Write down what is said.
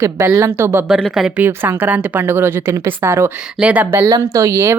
బెల్లంతో బొబ్బర్లు కలిపి సంక్రాంతి పండుగ రోజు తినిపిస్తారో, లేదా బెల్లంతో ఏ